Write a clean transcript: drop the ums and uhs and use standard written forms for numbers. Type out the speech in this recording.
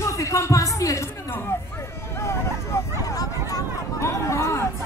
Trophy come on stage right now. Oh God.